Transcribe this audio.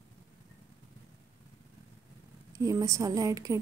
ये मसाला ऐड कर।